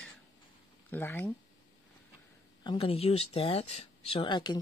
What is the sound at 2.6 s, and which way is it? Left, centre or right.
Speech, left.